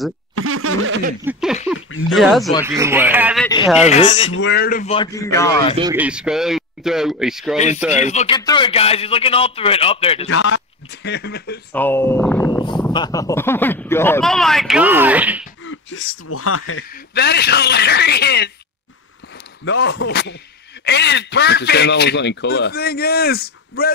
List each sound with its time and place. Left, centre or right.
0.4 s snicker: right
1.2 s a man's voice: centre
3.8 s a man's voice: left
4.4 s a man's voice: left; by 5.8 s centre
5.8 s speech: centre
7.5 s a man's voice: left
10.2 s a man's voice: left
11.7 s speech: centre
15.6 s speech: left
16.9 s a man's voice: left
19.6 s a man's voice: left